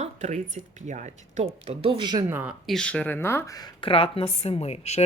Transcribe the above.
35. Тобто довжина і ширина кратна 7.